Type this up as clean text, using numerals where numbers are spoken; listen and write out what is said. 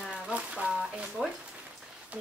Vahva e-pood.